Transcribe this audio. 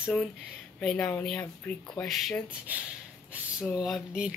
Soon. Right now I only have 3 questions. So I need